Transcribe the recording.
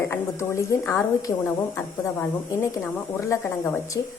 அன்பு தோழியின் ஆரோக்கிய உணவும் அற்புத வாழ்வும். இன்றைக்கி நாம் உருளைக்கிழங்கை வச்சு